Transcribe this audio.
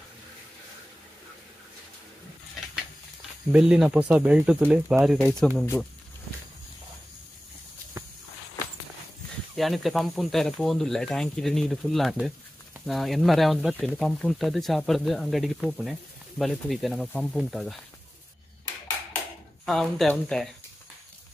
ಬೆಲ್ಲಿನ ಹೊಸ ಬೆಲ್ಟ್ ತುಲೆ ಬಾರಿ rice ಒಂದುಂಡು. ಯಾನಿತ್ತೆ pump ಉಂತಾರ ಪೋಂದುಲ್ಲ, ಟ್ಯಾಂಕಿ ನೀರು ಫುಲ್ ಆಂಡ್. ಎನ್ಮರೆ ಒಂದು ಬತ್ತಿಲ್ಲ ಪಂಪ್ ಉಂಟದು ಚಾಪರ್ದು ಅಂಗಡಿಗೆ ಪೋಪುನೆ ಬಲೆ ಪೋಯ್ತೆ ನಮ್ಮ ಪಂಪ್ ಉಂಟಾಗ. ಹಾ ಉಂತೆ ಉಂತೆ.